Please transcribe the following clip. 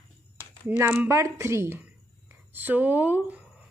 Number 3. So